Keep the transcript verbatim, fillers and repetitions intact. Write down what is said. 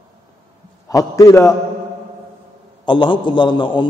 Hakkıyla Allah'ın kullarından.